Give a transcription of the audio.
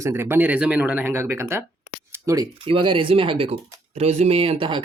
ಸ್ನೇಹಿತರೆ, ಬನ್ನಿ ರೆಸ್ಯೂಮೆ ನೋಡೋಣ ಹೆಂಗಾಗಬೇಕಂತ. ನೋಡಿ, ಇವಾಗ ರೆಸ್ಯೂಮೆ ಹಾಕಬೇಕು. ರೆಸ್ಯೂಮೆ ಅಂತ.